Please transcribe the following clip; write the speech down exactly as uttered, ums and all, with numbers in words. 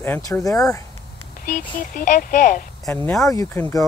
Enter there. C T C S S. And now you can go.